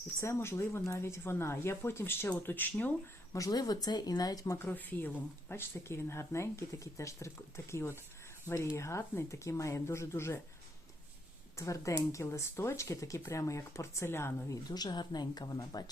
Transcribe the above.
І це, можливо, навіть вона. Я потім ще уточню, можливо, це і навіть макрофілум. Бачите, який він гарненький, такий теж такий от варієгатний, такий має дуже-дуже тверденькі листочки, такі прямо як порцелянові. Дуже гарненька вона, бачите.